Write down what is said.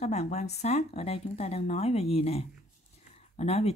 Các bạn quan sát ở đây chúng ta đang nói về gì nè? Nói về.